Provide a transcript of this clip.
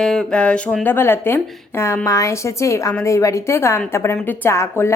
সন্ধ্যাবেলাতে মা এসেছে আমাদের এই বাড়িতে, তারপরে আমি একটু চা করলাম।